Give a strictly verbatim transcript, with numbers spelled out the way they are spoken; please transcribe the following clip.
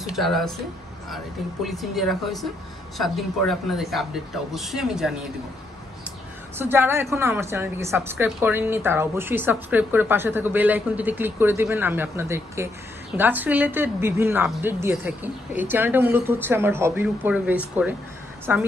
চারা আছে, আর এটা পলিথিন দিয়ে রাখা হয়েছে। সাত দিন পরে আপনাদেরকে আপডেটটা অবশ্যই আমি জানিয়ে দেবো। সো যারা এখনও আমার চ্যানেলটিকে সাবস্ক্রাইব করেননি তারা অবশ্যই সাবস্ক্রাইব করে পাশে থাকা বেল আইকনটিতে ক্লিক করে দেবেন। আমি আপনাদেরকে গাছ রিলেটেড বিভিন্ন আপডেট দিয়ে থাকি। এই চ্যানেলটা মূলত হচ্ছে আমার হবির উপরে বেস করে। সো আমি